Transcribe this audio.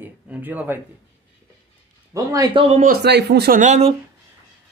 Um dia ela vai ter. Vamos lá então, vou mostrar aí funcionando.